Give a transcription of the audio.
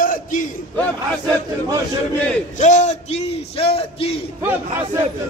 شادين في محاسبة المجرمين. شادين شادين في محاسبة.